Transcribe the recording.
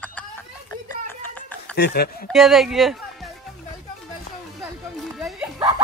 ये देखिए।